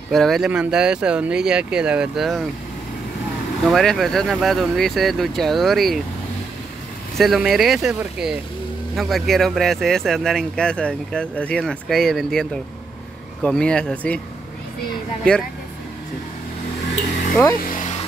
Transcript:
Por haberle mandado eso a don Luis, ya que la verdad, con varias personas va, don Luis es luchador y se lo merece, porque no cualquier hombre hace eso, andar en casa, así en las calles vendiendo comidas así. Sí, la verdad que sí. Sí. ¿Hoy?